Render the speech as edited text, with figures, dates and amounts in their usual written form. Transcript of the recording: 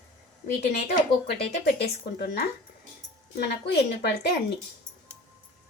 వీటినైతే ఒక్కొక్కటైతే పెట్టేసుకుంటున్నా, మనకు ఎన్ని పడితే అన్ని.